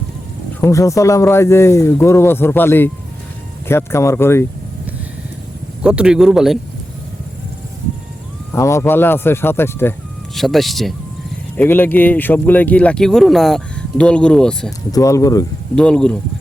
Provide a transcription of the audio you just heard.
সংসার চলে আমরা এই যে গরু বছর পালি, খেত খামার করি। কতটি গরু পালেন? আমার পালে আছে 27টা। 27টা। এগুলা কি সবগুলা কি লাকি গরু না দোয়াল গরু আছে? দোয়াল গরু। দোয়াল গরু।